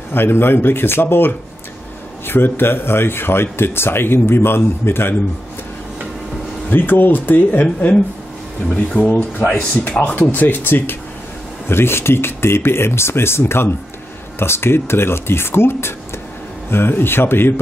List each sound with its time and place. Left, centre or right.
0.1 s speech: left
6.7 s speech: left
9.5 s speech: left